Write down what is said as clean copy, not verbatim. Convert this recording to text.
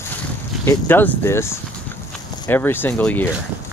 It does this every single year.